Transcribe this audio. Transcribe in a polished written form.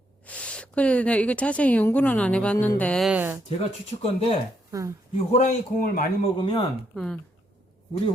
그래, 내가 이거 자세히 연구는 안 해봤는데. 제가 추측건데 응, 이 호랑이 콩을 많이 먹으면 응. 우리.